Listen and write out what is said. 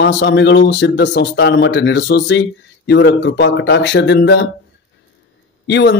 ಮಹಾಸ್ವಾಮಿಗಳು ಸಿದ್ಧ ಸಂಸ್ಥಾನ ಮಠ ನಿಡಸೋಸಿ ಇವರ ಕೃಪಾ ಕಟಾಕ್ಷದಿಂದ ಈ ಒಂದು.